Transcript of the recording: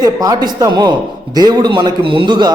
పాటిస్తామో దేవుడు మనకి ముందుగా.